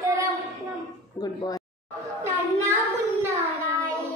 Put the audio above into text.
Good boy. Nanna Munna.